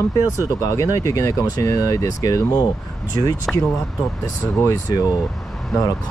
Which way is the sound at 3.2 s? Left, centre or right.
Left.